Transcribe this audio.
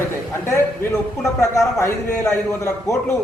అంటే వీళ్ళు ఒప్పుకున్న ప్రకారం 5,500 కోట్లు.